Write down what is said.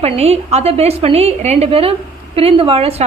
பண்ணி அதை பேஸ் பண்ணி ரெண்டு பேரும் பிரிந்து வாழ.